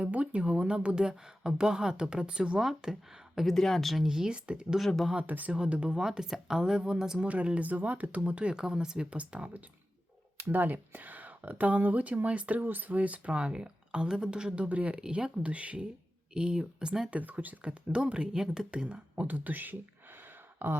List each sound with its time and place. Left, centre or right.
0.0 s speech: right
2.6 s speech: centre
3.5 s speech: centre
4.0 s speech: centre
5.2 s speech: right
5.5 s speech: centre
6.0 s speech: centre
7.3 s speech: right
8.2 s speech: right
9.0 s speech: right
10.5 s speech: right; by 17.1 s centre
17.1 s speech: right